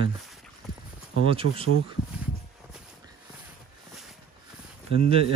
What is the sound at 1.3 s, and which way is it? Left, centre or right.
Speech, centre.